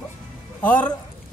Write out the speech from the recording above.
और।